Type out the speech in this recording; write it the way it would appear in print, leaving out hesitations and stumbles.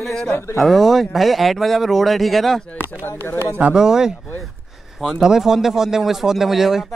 अबे ओए भाई 8 बजे रोड है, ठीक है ना। अबे ओए तो भाई फोन दे, फोन दे मुझे, फोन दे मुझे ओए।